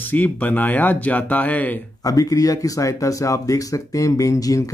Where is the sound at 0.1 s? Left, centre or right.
Left.